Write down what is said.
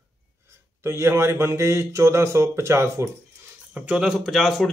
तो ये हमारी बन गई 1450 फुट। अब 1450 फुट।